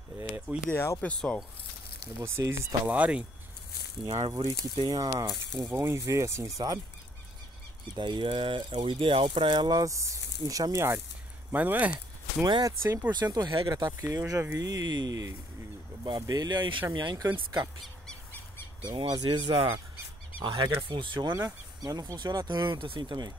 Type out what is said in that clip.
O ideal, pessoal, é vocês instalarem em árvore que tenha tipo um vão em V assim, sabe? Que daí é o ideal para elas enxamearem. Mas não é 100% regra, tá? Porque eu já vi a abelha enxamear em cano de escape. Então, às vezes a regra funciona, mas não funciona tanto assim também.